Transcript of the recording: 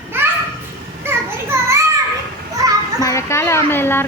മഴക്കാലമാകുമ്പോൾ എല്ലാവർക്കും.